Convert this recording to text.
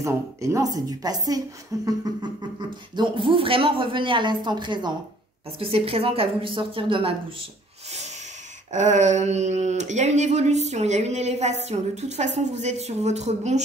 Et non, c'est du passé. Donc, vous, vraiment, revenez à l'instant présent. Parce que c'est présent qu'a voulu sortir de ma bouche. Il y a une évolution, il y a une élévation. De toute façon, vous êtes sur votre bon